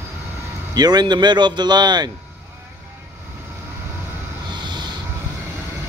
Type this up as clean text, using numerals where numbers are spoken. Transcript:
You're in the middle of the line.